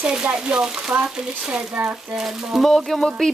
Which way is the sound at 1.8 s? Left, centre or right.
Right.